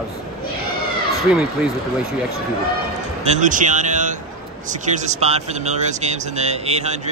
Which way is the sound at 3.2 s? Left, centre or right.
Right.